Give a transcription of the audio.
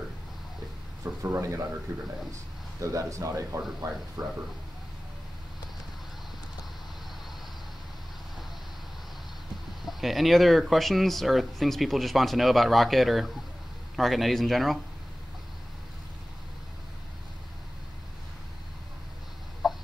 For running it under Kubernetes, though that is not a hard requirement forever. Okay, any other questions or things people just want to know about Rocket or rktnetes in general?